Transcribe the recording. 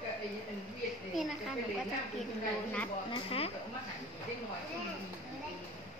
นี่นะคะหนูก็จะกินโดนัทนะคะ